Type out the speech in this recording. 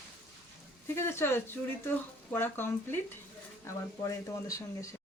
ঠিক আছে, চলো, চুড়ি তো পরা কমপ্লিট, আবার পরে তোমাদের সঙ্গে।